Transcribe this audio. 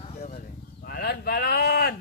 Balon, balon.